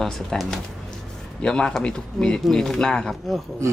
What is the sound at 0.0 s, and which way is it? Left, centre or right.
Speech, centre.